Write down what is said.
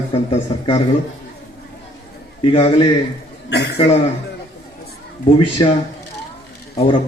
ಸರ್ಕಾರಗಳು ಈಗಾಗಲೇ ಮಕ್ಕಳ ಭವಿಷ್ಯ, ಅವರ.